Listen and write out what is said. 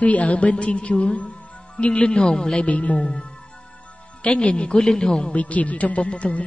Tuy ở bên Thiên Chúa, nhưng linh hồn lại bị mù. Cái nhìn của linh hồn bị chìm trong bóng tối.